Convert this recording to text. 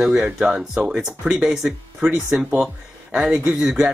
We are done. So it's pretty basic, pretty simple, and it gives you the